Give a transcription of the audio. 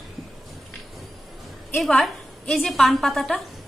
এবার এই যে পান পাতাটা,